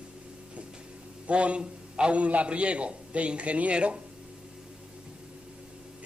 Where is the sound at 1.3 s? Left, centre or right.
Right.